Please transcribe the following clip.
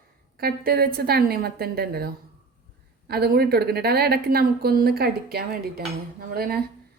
Cut ചെയ്ത് വെച്ച തണ്ണിമത്തന്റെ ഉണ്ടല്ലോ, അതും കൂടി ഇട്ട് കൊടുക്കുന്നുണ്ട്. അത് ഇടയ്ക്ക് നമുക്കൊന്ന് കടിക്കാൻ വേണ്ടിയിട്ടാണ്. നമ്മളിങ്ങനെ.